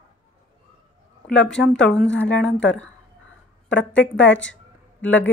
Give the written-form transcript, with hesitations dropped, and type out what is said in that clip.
गुलाबजाम तळून झाल्यानंतर प्रत्येक बॅच लगेच.